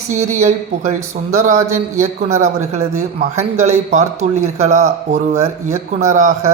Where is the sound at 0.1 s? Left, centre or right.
Right.